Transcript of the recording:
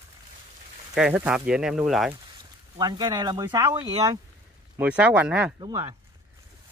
Cây thích hợp gì anh em nuôi lại. Hoành cây này là 16 quý vị ơi. 16 hoành ha. Đúng rồi.